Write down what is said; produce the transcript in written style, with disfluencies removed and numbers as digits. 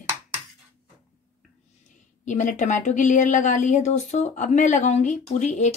ये मैंने टमाटो की लेयर लगा ली है दोस्तों। अब मैं लगाऊंगी पूरी एक।